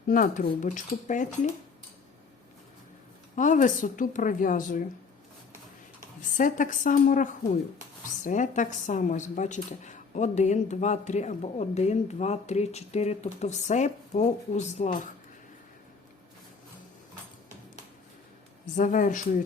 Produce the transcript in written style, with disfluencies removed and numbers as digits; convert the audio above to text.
На трубочку петлі, а висоту пров'язую. Все так само рахую. Все так само, ось бачите, 1, 2, 3 або 1, 2, 3, 4, тобто все по узлах. Завершую.